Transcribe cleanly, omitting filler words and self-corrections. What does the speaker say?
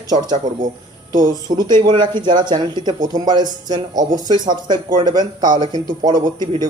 চর্চা করব। তো শুরুতেই বলে রাখি, যারা চ্যানেলটিতে প্রথমবার এসেছেন অবশ্যই সাবস্ক্রাইব করে নেবেন, তাহলে কিন্তু পরবর্তী ভিডিও।